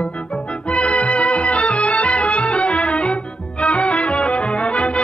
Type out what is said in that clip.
(no speech)